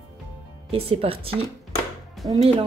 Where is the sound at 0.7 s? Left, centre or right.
Centre.